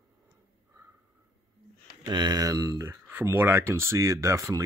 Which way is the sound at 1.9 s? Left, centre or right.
Right.